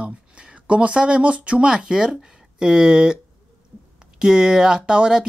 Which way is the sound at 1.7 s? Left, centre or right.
Centre.